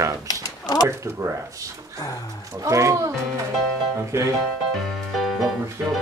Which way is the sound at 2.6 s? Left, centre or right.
Right.